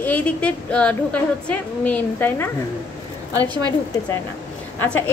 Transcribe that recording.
এই দিক দিয়ে ঢোকাই হচ্ছে মেন, তাই না? অনেক সময় ঢুকতে চায় না। আচ্ছা।